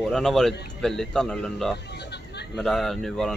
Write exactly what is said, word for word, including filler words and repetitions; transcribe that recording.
Åren har varit väldigt annorlunda med det här nuvarande.